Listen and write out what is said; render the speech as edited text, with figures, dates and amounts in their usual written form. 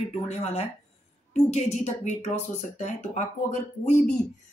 होने वाला है। 2 kg तक वेट लॉस हो सकता है। तो आपको अगर कोई भी